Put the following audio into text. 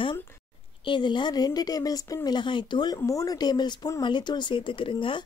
இதில் 2 table spoon மிளகாய்த்தூள், 3 table spoon மல்லித்தூள் சேர்த்துக்கிறேங்க.